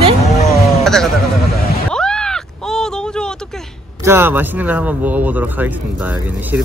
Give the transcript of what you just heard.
가자 가자 가자 가자. 너무 좋아. 어떡해. 자, 맛있는 걸 한번 먹어보도록 하겠습니다. 여기는.